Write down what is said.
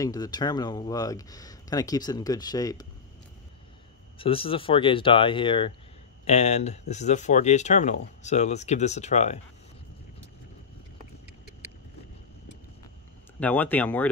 To the terminal lug kind of keeps it in good shape. So this is a 4 gauge die here, and this is a 4 gauge terminal. So let's give this a try. Now one thing I'm worried